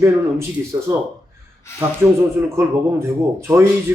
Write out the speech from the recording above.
놓은 음식이 있어서 박주영 선수는 그걸 먹으면 되고, 저희.